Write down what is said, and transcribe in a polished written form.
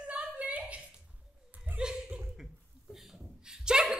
Lovely. Joking.